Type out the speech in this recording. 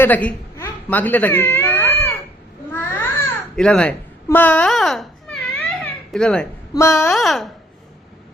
এটা কি? মা কিলে এটা কি? ইলা নাই মা, ইলা নাই মা।